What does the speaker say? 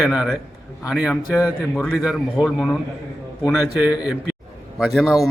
येणार आहे आणि आमच्या ते मुरलीधर मोहोळ म्हणून पुण्याचे MP. माझे नाव.